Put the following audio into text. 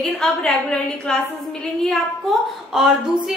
लेकिन अब regularly classes मिलेंगी आपको। और दूसरी